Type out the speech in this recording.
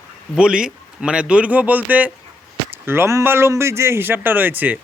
বলি, মানে দৈর্ঘ্য বলতে লম্বা লম্বি যে হিসাবটা রয়েছে।